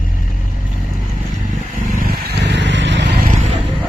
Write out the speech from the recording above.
(no speech)